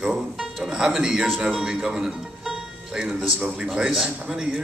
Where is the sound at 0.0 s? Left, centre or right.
Centre.